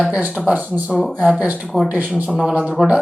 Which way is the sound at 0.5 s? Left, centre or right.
Right.